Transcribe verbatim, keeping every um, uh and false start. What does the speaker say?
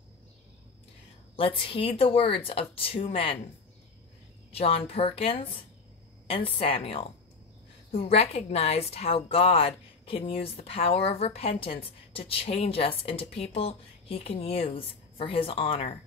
Let's heed the words of two men, John Perkins and Samuel, who recognized how God can use the power of repentance to change us into people he can use for his honor.